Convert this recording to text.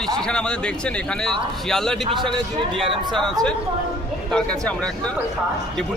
Station আমাদের দেখছেন, এখানে শিয়ালদা ডিভিশনের যিনি ডিআরএম স্যার আছে তার কাছে আমরা একটা ডেপুটি।